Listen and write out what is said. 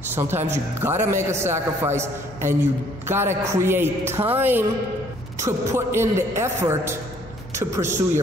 Sometimes you gotta make a sacrifice and you gotta create time to put in the effort to pursue your